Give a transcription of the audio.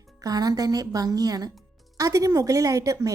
കാണാൻ തന്നെ ഭംഗിയാണ്. അതിന് മുകളിലായിട്ട്.